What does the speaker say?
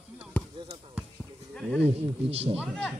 Oh, good shot.